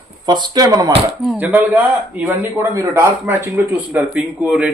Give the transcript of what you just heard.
First time అనమాట. General గా ఇవన్నీ కూడా మీరు డార్క్ మ్యాచింగ్ లో చూస్తుంటారు, పింక్, రెడ్.